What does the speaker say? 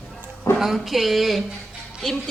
โอเค อิม